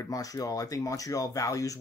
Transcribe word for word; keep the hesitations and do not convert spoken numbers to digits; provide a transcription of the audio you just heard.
Montreal. I think Montreal values